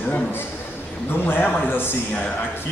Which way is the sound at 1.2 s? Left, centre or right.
Left.